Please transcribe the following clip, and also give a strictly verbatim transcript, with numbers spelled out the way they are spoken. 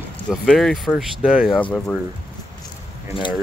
The very first day I've ever, you know,